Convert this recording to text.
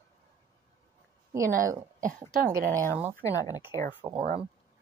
You know, don't get an animal if you're not going to care for them.